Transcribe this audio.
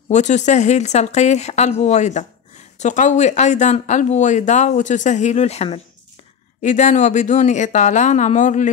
وتسهل تلقيح البويضة، تقوي أيضا البويضة وتسهل الحمل. إذا وبدون إطالة نمر.